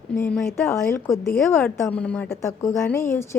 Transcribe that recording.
మేమైతే ఆయిల్ కొద్దిగా వాడతామన్నమాట, తక్కువగానే యూజ్.